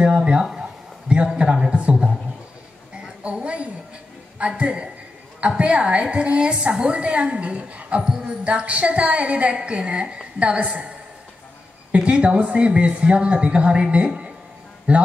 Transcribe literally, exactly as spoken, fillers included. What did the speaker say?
ව්‍යායාමයක් දියත් කරන්නට සූදානම්. ඔව් අයියේ. අද අපේ ආයතනයේ සහෘදයන්ගේ අපූර්ව දක්ෂතා එළි දැක්වෙන දවස. එකී දවසේ මේ සියල්ල දිගහරින්නේ.